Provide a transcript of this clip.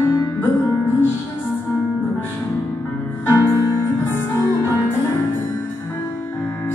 Был в несчастье брошен, и поступок этот.